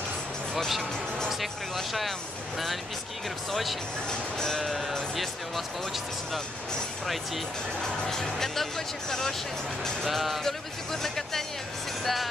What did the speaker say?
В общем, всех приглашаем на Олимпийские игры в Сочи, если у вас получится сюда пройти. Каток очень хороший. Да. Кто любит фигурное катание, всегда.